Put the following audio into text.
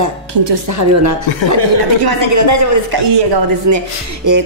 緊張してはるような感じになってきましたけど、大丈夫ですか？いい笑顔ですね。